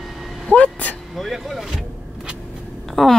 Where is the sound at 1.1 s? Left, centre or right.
Centre.